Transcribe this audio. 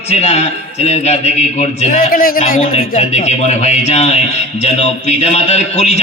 না, ছেলের গা দেখে করছে না, এমন একটা দেখে মনে হয়ে যায় যেন পিতা মাতার কলিজা।